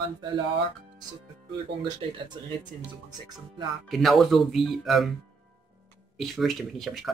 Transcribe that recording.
Verlag zur Verfügung gestellt als Rezensionsexemplar. Genauso wie, ich fürchte mich nicht, habe ich gerade.